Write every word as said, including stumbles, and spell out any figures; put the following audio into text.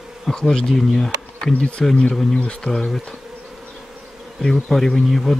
Охлаждение, кондиционирование устраивает. При выпаривании воды.